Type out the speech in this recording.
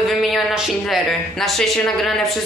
Wymienione na Schindlery. Na szczęście nagrane przez